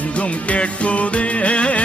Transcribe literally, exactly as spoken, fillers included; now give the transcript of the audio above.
எங்கும் கேட்குதே.